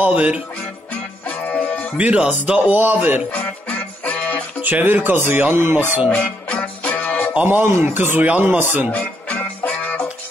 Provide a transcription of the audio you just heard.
Ver. Biraz da oğa ver. Çevir kazı yanmasın. Aman kız uyanmasın.